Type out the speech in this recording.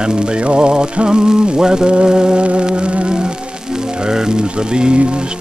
And the autumn weather turns the leaves.